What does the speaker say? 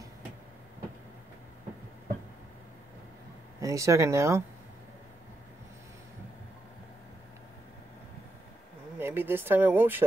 Any second now. Maybe this time it won't shut.